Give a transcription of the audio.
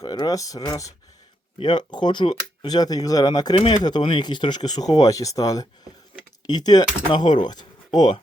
Раз, раз. Я хочу взяти їх зараз накремити, то вони якісь трошки суховаті стали. І йти на город. О!